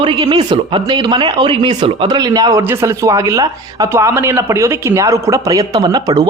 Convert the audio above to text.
ಅವರಿಗೆ ಮೀಸಲು, 15 ಮನೆ ಅವರಿಗೆ ಮೀಸಲು. ಅದರಲ್ಲಿ ಇನ್ಯಾರು ಅರ್ಜಿ ಸಲ್ಲಿಸುವ ಹಾಗಿಲ್ಲ ಅಥವಾ ಆ ಮನೆಯನ್ನ ಪಡೆಯೋದಕ್ಕೆ ಇನ್ಯಾರು ಕೂಡ ಪ್ರಯತ್ನವನ್ನ ಪಡುವ.